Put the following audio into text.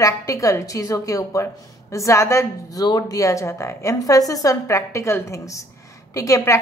Practical चीज़ों के ऊपर ज़्यादा जोर दिया जाता है, emphasis on practical things, ठीक है।